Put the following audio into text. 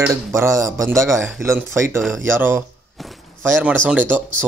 ಬಂದಾಗ ಇಲ್ಲೊಂದು ಫೈಟ್, ಯಾರೋ ಫೈರ್ ಮಾಡೋ ಸೌಂಡ್ ಆಯಿತು.